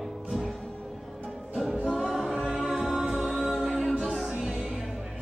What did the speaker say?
Look around to see.